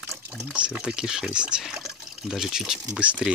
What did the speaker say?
Ну, все-таки 6. Даже чуть быстрее.